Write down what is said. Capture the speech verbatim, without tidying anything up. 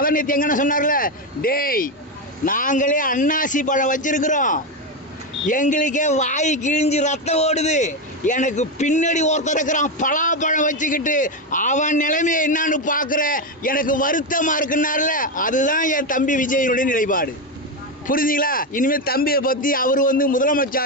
அதான் நேற்று எங்கன்னு சொன்னார்ல, டேய் நாங்களே அன்னாசி பழம் வச்சிருக்கிறோம், எங்களுக்கே வாய் கிழிஞ்சு ரத்தம் ஓடுது, எனக்கு பின்னாடி ஒருத்தர் இருக்கிறான் பலாப்பழம் வச்சுக்கிட்டு அவன் நிலைமையை என்னன்னு பார்க்குற எனக்கு வருத்தமாக இருக்குன்னார்ல, அதுதான் என் தம்பி விஜயினுடைய நிலைப்பாடு. புரிஞ்சுங்களா? இனிமேல் தம்பியை பற்றி அவர் வந்து முதலமைச்சர்.